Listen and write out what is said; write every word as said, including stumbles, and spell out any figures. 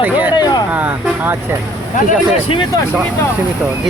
থেকে। হ্যাঁ, আচ্ছা, ঠিক আছে। সীমিত, সীমিত। সীমিত, জি।